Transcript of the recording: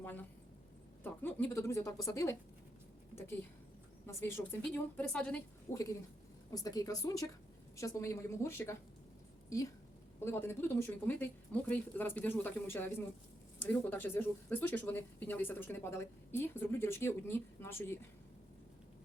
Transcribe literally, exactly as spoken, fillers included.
Нормально. Так, ну нібито, друзі, отак посадили. Такий у нас вийшов цимбідіум пересаджений. Ух, який він ось такий красунчик. Зараз помиємо йому горщика. І поливати не буду, тому що він помитий, мокрий. Зараз підв'яжу, отак йому ще візьму вірьовку, так ще зв'яжу листочки, щоб вони піднялися, трошки не падали. І зроблю дірочки у дні нашої.